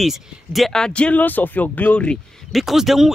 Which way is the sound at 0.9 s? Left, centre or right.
Left.